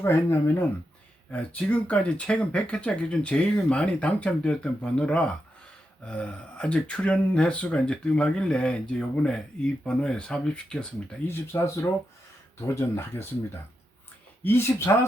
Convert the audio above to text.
했냐면은 지금까지 최근 100회차 기준 제일 많이 당첨되었던 번호라 아직 출연 횟수가 이제 뜸하길래 이제 요번에 이 번호에 삽입시켰습니다. 24수로 도전하겠습니다. 24.